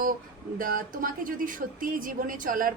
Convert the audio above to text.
তোমাকে যদি সত্যিই জীবনে চলার